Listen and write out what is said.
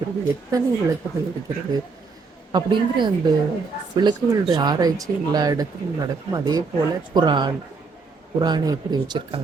எத்தனை விளக்குகள் இருக்கிறது அப்படிங்கிற அந்த விளக்குகளுடைய ஆராய்ச்சி எல்லா இடத்துலையும் நடக்கும். அதே போல் குரானை எப்படி வச்சுருக்காங்க.